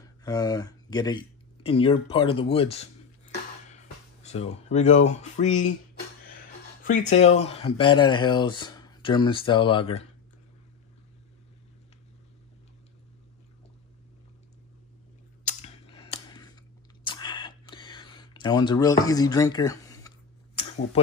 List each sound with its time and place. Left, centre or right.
0.2 s speech: centre
4.2 s speech: centre
6.8 s speech: left
15.4 s a sound: centre